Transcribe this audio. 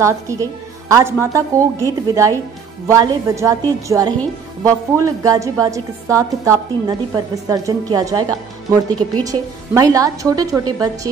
साथ की गई। आज माता को गीत विदाई वाले बजाते जा रहे व फूल गाजे बाजे के साथ ताप्ती नदी पर विसर्जन किया जाएगा। मूर्ति के पीछे महिला, छोटे छोटे बच्चे।